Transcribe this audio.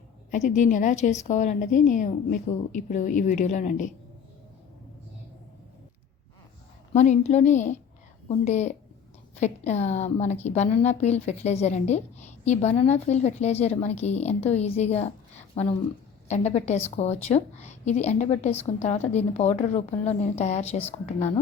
అయితే దీన్ని ఎలా చేసుకోవాలన్నది నేను మీకు ఇప్పుడు ఈ వీడియోలోనండి. మన ఇంట్లోనే ఉండే మనకి banana peel fertiliser అండి. ఈ banana peel fertiliser మనకి ఎంతో ఈజీగా మనం ఎండబెట్టేసుకోవచ్చు. ఇది ఎండబెట్టేసుకున్న తర్వాత దీన్ని పౌడర్ రూపంలో నేను తయారు చేసుకుంటున్నాను.